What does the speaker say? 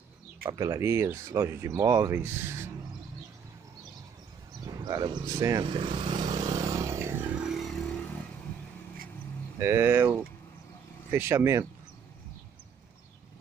Papelarias, loja de imóveis, Arabo Center. É o fechamento.